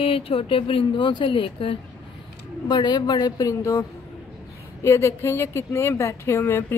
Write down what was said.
छोटे परिंदों से लेकर बड़े बड़े परिंदों, ये देखें ये कितने बैठे हुए हैं।